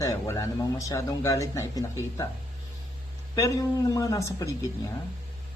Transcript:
Wala namang masyadong galit na ipinakita. Pero yung mga nasa paligid niya,